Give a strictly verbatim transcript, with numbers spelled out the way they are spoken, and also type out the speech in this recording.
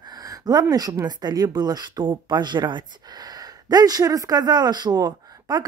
Главное, чтобы на столе было что пожрать. Дальше рассказала, что пока